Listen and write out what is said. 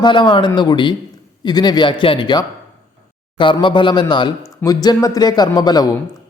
ഫലമാണെന്നുകൂടി ഇതിനെ വ്യാഖ്യാനിക്കാം. കർമ്മഫലമെന്നാൽ മുജ്ജന്മത്തിലെ കർമ്മഫലവും.